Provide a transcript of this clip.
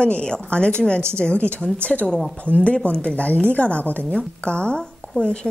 편이에요. 안 해주면 진짜 여기 전체적으로 막 번들번들 난리가 나거든요. 그러니까 코에.